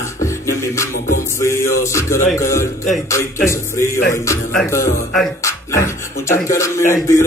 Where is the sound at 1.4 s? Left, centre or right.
Centre.